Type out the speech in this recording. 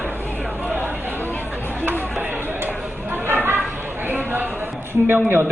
숙명여대.